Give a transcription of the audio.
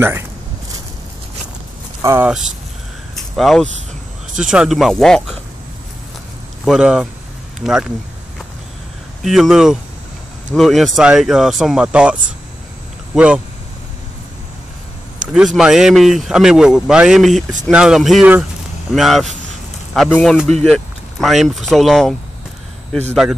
Night. I was just trying to do my walk, but I can give you a little insight, some of my thoughts. Well, this Miami, I mean, well, Miami, now that I'm here, I mean, I've been wanting to be at Miami for so long. This is like a